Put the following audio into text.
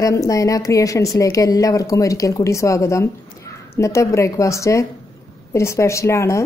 നയന ക്രിയേഷൻസിലേക്ക് എല്ലാവർക്കും ഒരിക്കൽ കൂടി സ്വാഗതം. ഇന്നത്തെ ബ്രേക്ക്ഫാസ്റ്റ് ഒരു സ്പെഷ്യലാണ്.